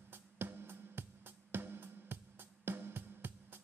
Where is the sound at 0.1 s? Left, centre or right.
Right.